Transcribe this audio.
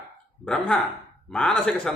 బ్రహ్మ మానసిక.